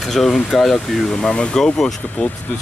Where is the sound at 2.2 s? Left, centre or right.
Left.